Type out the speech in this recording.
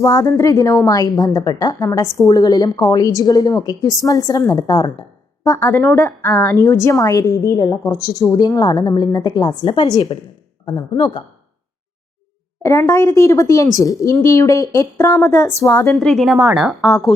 സ്വാതന്ത്ര്യ ദിനവുമായി ബന്ധപ്പെട്ട് നമ്മുടെ സ്കൂളുകളിലും കോളേജുകളിലുമൊക്കെ ക്വിസ് മത്സരം നടത്താറുണ്ട്. അപ്പോൾ അതിനോട് അനുയോജ്യമായ രീതിയിലുള്ള കുറച്ച് ചോദ്യങ്ങളാണ് നമ്മൾ ഇന്നത്തെ ക്ലാസ്സിൽ പരിചയപ്പെടുന്നത്. അപ്പം നമുക്ക് നോക്കാം. 2025-ൽ ഇന്ത്യയുടെ എത്രാമത് സ്വാതന്ത്ര്യ ദിനമാണ് ആഘോഷിക്കുന്നത്?